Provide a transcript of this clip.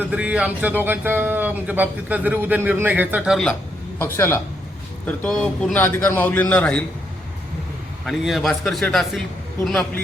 तरी आमच्या दोघांच्या म्हणजे बाबतीतला जरी उद्या निर्णय घ्यायचा ठरला पक्षाला, तर तो पूर्ण अधिकार माऊलींना राहील आणि भास्कर शेठ असतील, पूर्ण आपली.